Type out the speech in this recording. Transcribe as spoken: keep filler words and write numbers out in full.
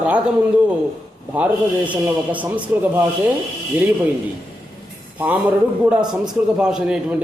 రాకముందు భారతదేశంలో ఒక సంస్కృత భాషే వెలిగిపోయింది. పామరుడికి కూడా సంస్కృత భాష అనేటువంటి.